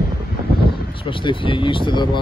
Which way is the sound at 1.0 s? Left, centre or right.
Left.